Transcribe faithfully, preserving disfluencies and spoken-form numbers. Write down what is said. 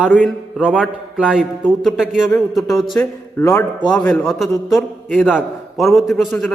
Irwin, Robert Clive. তো উত্তরটা কি হবে? উত্তরটা হচ্ছে লর্ড ওয়াভেল, অর্থাৎ উত্তর এ দাগ। পরবর্তী প্রশ্ন চলে।